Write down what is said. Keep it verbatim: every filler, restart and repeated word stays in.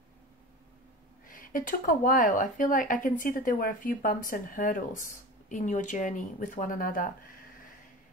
It took a while. I feel like I can see that there were a few bumps and hurdles in your journey with one another.